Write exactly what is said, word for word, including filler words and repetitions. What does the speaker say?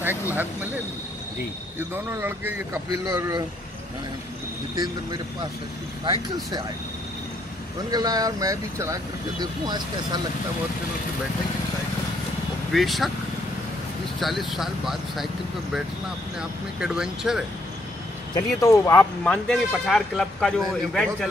Cycle हाथ में ले ली। जी। ये दोनों लड़के, ये कपिल और जितेंद्र मेरे पास ऐसी साइकिल से आए। उनके ला यार मैं भी चला करके देखूं आज कैसा लगता है, बहुत दिनों से बैठेंगे साइकिल। और बेशक तीस चालीस साल बाद साइकिल पर बैठना अपने आप में एक एडवेंचर है। चलिए, तो आप मानते हैं कि पछार क्लब का जो इवेंट चल